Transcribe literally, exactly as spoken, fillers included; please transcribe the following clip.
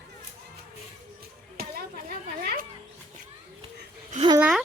পালা পালা পালা। পালা।